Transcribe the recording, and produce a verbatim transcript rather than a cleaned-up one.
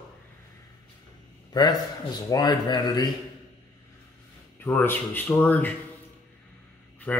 Bath has a wide vanity, drawers for storage.